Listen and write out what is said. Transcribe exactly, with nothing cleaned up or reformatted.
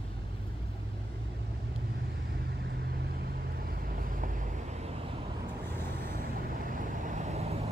(no speech)